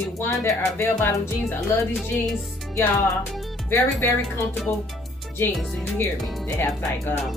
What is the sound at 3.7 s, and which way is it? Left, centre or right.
Speech, left.